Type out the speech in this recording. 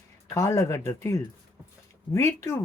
காலகட்டத்தில் வீட்டு.